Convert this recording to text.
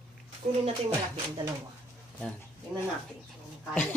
Kunin natin malaki ang dalawa. Yan. Tingnan natin kung kaya.